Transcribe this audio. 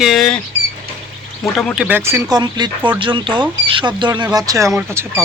মোটামুটি vaccine complete পর্যন্ত সব ধরনের বাচ্চা আমার কাছে পাবেন।